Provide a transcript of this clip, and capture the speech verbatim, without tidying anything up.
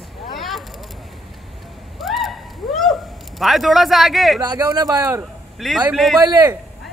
भाई थोड़ा सा आगे। थोड़ा आगे आओ ना भाई। और भाई प्लीज, प्लीज। मोबाइल है।